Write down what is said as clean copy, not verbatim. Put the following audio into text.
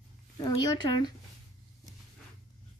Now your turn.